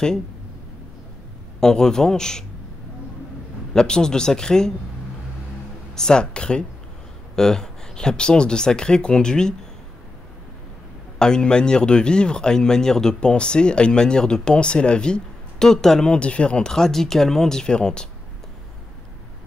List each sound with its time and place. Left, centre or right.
1.6 s speech: centre
3.7 s speech: centre
5.9 s speech: centre
11.1 s speech: centre
16.1 s speech: left
16.7 s speech: centre